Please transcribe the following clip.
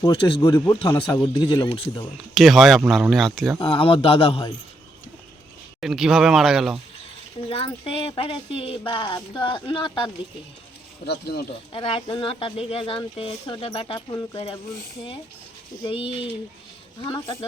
Post Gauripur, থানা সাগরদিঘি, জেলা মুর্শিদাবাদ। কে হয় আপনার উনি আত্মীয়? আমার দাদা হয়। কিভাবে মারা গেল? জানতে পেরেছি বা 9টার দিকে। রাত্রি 9টা। রাত 9টার দিকে জানতে ছোট বেটা ফোন করে বলছে যে আমাকে তো।